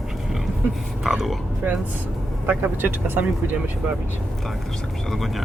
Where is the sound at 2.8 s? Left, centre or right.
Right.